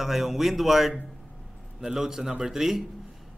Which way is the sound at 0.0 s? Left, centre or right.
Centre.